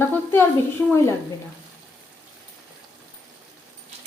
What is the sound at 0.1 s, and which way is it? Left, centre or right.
A woman's voice, centre.